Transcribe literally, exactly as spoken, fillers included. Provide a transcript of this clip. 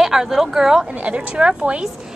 Our little girl and the other two are boys.